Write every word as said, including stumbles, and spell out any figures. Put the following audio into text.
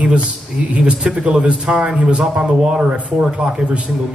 He was he, he was typical of his time. He was up on the water at four o'clock every single